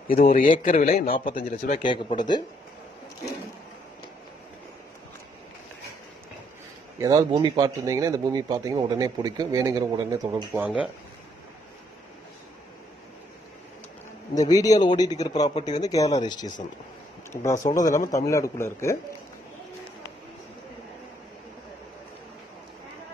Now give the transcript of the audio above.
இது ஒரு ஏக்கர் விலை 45 லட்ச ரூபாய் கேட்கப்படுது. ஏதாவது பூமி பார்த்துருந்தீங்கன்னா இந்த பூமி பார்த்தீங்கன்னா உடனே பிடிக்கும். வேணுங்கிற உடனே தொடர்புக்கு வாங்க. இந்த வீடியோவில் ஓடிட்டு இருக்கிற ப்ராப்பர்ட்டி வந்து கேரளா ரெஜிஸ்ட்ரேஷன். இப்போ நான் சொல்கிறது எல்லாமே தமிழ்நாடுக்குள்ளே இருக்குது.